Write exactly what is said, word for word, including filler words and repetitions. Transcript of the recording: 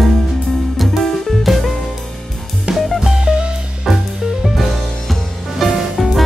(no speech)